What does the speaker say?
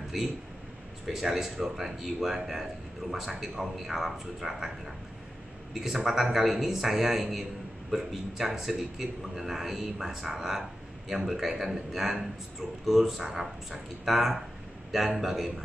Andri, spesialis kedokteran jiwa dari Rumah Sakit Omni Alam Sutera Tangerang. Di kesempatan kali ini saya ingin berbincang sedikit mengenai masalah yang berkaitan dengan struktur saraf pusat kita dan bagaimana.